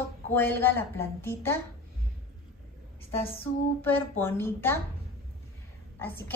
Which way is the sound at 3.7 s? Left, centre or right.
Centre.